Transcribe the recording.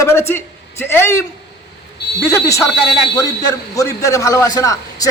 পেরেছি যে এই বিজেপি সরকার এরা গরিবদের ভালোবাসে না।